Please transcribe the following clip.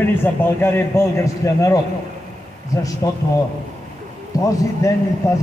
За България и българския народ, защото този ден и тази